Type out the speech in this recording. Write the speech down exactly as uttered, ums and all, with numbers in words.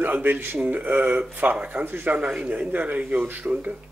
An welchen äh, Pfarrer kannst du dich dann erinnern in der Religionsstunde?